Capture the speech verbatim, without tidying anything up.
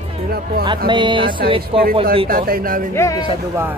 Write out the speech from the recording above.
Sila po ang At may aming tatay, sweet couple dito. spiritual tatay namin dito sa Dubai.